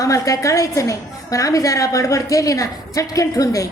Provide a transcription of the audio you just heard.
आम्हाला काय कळायचं नाही, पण आम्ही जरा बडबड केली ना, चटकन ठेवून द्यायची.